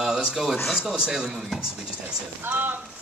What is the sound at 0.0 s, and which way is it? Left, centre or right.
Speech, centre.